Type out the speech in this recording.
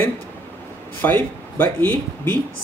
Length 5 by A, B,